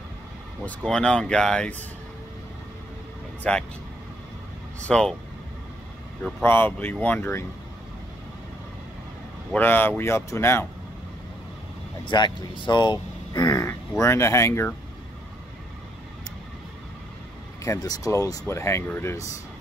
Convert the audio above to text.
What's going on, guys? Exactly. So, you're probably wondering, what are we up to now? Exactly. So, we're in the hangar. Can't disclose what hangar it is.